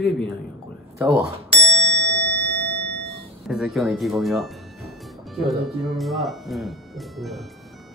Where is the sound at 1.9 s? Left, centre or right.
Left.